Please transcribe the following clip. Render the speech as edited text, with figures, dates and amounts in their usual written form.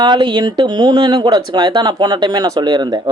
4 into 3ன்னு கூட வச்சுக்கலாம். இதான் நான் போன டைமே நான் சொல்லியிருந்தேன்.